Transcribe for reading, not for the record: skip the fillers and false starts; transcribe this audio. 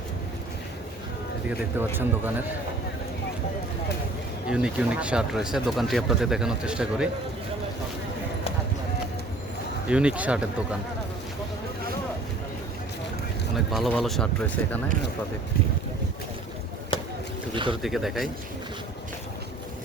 এদিকে দেখতে পাচ্ছেন দোকানের unique unique shirt রয়েছে। দোকানটি আপনাদের দেখানোর চেষ্টা করি। ইউনিক শার্টের দোকান, অনেক ভালো ভালো শার্ট রয়েছে এখানে। আপনাদের একটু ভিতরের দিকে দেখাই।